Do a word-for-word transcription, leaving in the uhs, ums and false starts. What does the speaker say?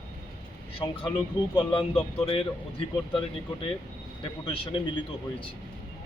সংখ্যালঘু কল্যাণ দপ্তরের অধিকর্তার নিকটে ডেপুটেশনে মিলিত হয়েছি।